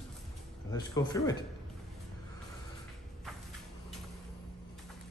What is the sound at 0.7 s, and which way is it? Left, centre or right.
Speech, centre.